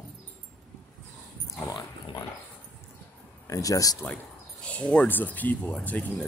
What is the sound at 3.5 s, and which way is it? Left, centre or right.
Speech, left.